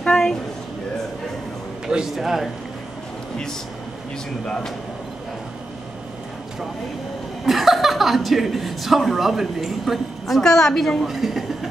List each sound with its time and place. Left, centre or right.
0.0 s a sound: centre
2.1 s speech: centre
4.5 s speech: centre
7.4 s speech: centre
11.1 s speech: centre